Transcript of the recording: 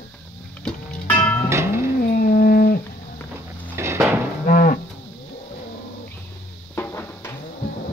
(no speech)